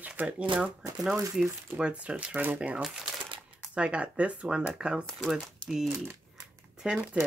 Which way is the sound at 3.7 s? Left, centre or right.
Right.